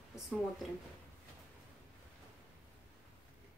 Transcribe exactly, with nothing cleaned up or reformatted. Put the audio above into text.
Посмотрим.